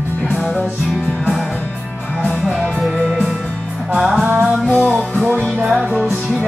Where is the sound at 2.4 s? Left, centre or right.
Centre.